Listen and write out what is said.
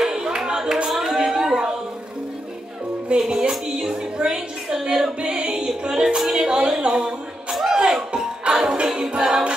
I'm not the one who did you wrong. Maybe if you used your brain just a little bit, you could have seen it all along. Hey, I don't hate you, but I wish.